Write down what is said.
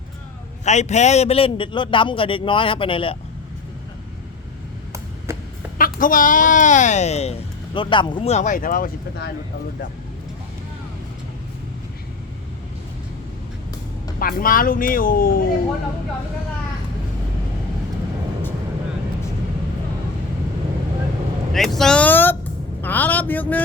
ใครแพ้จะไปเล่นรถดำกับเด็กน้อยครับไปไหนแล้ว ปักเข้าไป รถดำคือเมื่อไว้แต่ว่าสิไปทายรถเอารถดำ ปั่นมาลูกนี้โอ้ เต็มเสิร์ฟมาแล้วบิวหนึ่ง